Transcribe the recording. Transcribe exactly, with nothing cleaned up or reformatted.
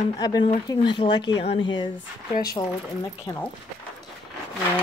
Um, I've been working with Lucky on his threshold in the kennel.